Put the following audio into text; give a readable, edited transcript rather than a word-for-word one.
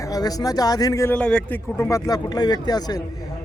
व्यसनाच्या अधीन गेलेला व्यक्ती, कुटुंबातला कुठलाही व्यक्ती असेल.